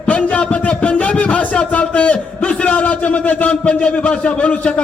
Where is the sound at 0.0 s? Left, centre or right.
Left.